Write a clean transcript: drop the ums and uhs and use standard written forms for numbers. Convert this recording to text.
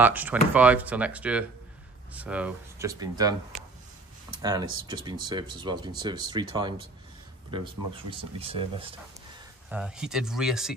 March 25 till next year. So it's just been done, and it's just been serviced as well. It's been serviced 3 times, but it was most recently serviced. Heated rear seat.